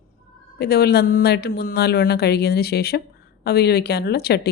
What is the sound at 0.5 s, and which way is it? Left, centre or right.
Speech, left.